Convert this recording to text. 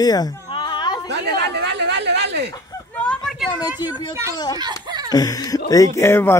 Dale, dale, dale, dale, dale. No, porque me chipió toda. ¿Y qué pasó?